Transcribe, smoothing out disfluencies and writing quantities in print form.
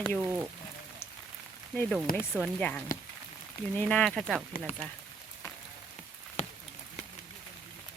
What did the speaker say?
อยู่ ในดงในสวนยาง อยู่ในหน้าเข้าเจ้าพี่ละจ้ะ